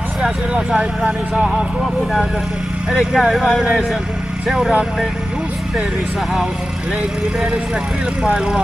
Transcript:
Ja sillä aikaa niin saadaan tuokin näytös. Eli hyvä yleisö, seuraatte Justeerisahaus leikkimielistä kilpailua.